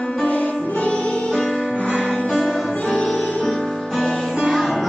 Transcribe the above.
With me, and you'll be in a